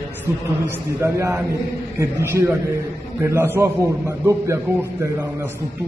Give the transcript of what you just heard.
Strutturisti italiani, che diceva che per la sua forma doppia corte era una struttura.